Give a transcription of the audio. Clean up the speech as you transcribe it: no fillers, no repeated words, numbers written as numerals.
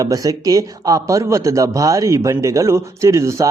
ರಭಸಕ್ಕೆ ಆ ಪರ್ವತದ ಭಾರೀ ಬಂಡೆಗಳು ಸಿಡಿದು.